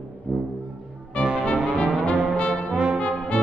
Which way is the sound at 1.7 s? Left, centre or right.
Left.